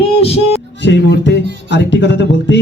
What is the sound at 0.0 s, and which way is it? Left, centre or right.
Speech, left.